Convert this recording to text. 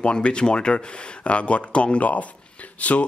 On which monitor got conged off. So